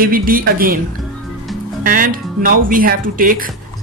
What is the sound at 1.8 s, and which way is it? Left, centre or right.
Speech, right.